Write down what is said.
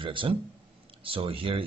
Direction. So here.